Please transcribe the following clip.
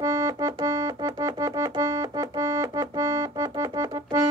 (no speech)